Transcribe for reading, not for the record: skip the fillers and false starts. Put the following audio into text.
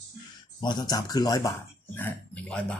ม.33คือ100 บาทนะฮะ100 บาท